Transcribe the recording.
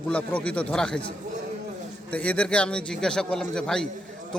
গুলা প্রকৃত ধরা খাইছে। তো এদেরকে আমি জিজ্ঞাসা করলাম যে ভাই।